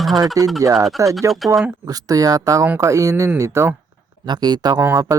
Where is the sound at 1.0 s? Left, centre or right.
Right.